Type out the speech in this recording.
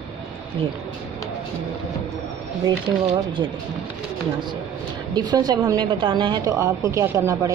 ये ब्रेसिंग और ये देखें यहाँ से डिफरेंस अब हमने बताना है, तो आपको क्या करना पड़ेगा।